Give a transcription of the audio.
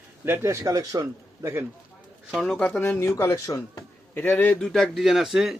Latest collection দেখেন, স্বর্ণ কাতানের new collection. এটার দুইটা ডিজাইন আছে।